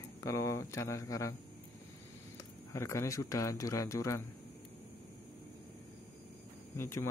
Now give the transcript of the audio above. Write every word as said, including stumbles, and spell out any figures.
Kalau channa sekarang harganya sudah hancur-hancuran. Ini cuma.